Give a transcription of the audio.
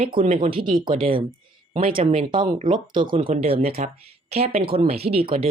ให้คุณเป็นคนที่ดีกว่าเดิม ไม่จำเป็นต้องลบตัวคุณคนเดิมนะครับ แค่เป็นคนใหม่ที่ดีกว่าเดิม